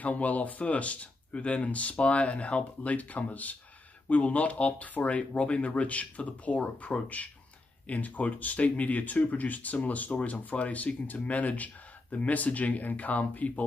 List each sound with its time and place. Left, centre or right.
0.0 s speech: left